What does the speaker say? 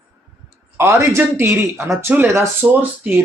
Origin theory అనొచ్చు లేదా source theory.